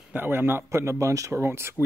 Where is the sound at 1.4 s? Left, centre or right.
Right.